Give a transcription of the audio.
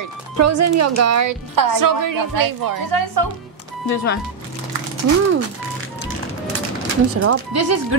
Frozen yogurt. Strawberry flavor. This one is so... This one. Ang sarap. This is